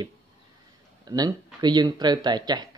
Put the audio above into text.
ហ្នឹងគឺយើងត្រូវតែចេះ។